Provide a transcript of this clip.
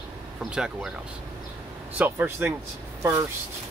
from Tackle Warehouse. So first things first,